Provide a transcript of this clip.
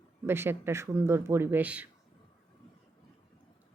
বেশ একটা সুন্দর পরিবেশ।